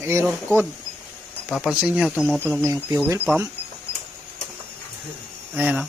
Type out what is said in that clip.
Error code. Papansin nyo, tumutunog na yung fuel pump. Ayan o.